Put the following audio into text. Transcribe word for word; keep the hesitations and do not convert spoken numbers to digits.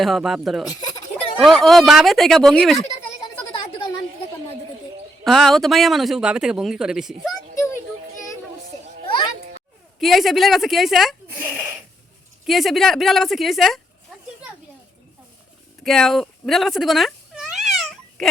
হ বাপ ধরো। ও ও বাবে থেকে ভঙ্গি বেশি। হ্যাঁ, ও তো মাইয়া মানুষ, ও বাবে থেকে ভঙ্গি করে বেশি। কি হয়েছে বিলার বাচ্চা? কি হয়েছে? কি হয়েছে বিড়াল? বিড়ালের বাচ্চা কি হয়েছে? কে ও বিড়ালের বাচ্চা দিব না? কে?